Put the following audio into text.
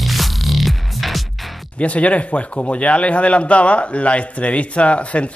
Bien, señores, pues como ya les adelantaba, la entrevista central.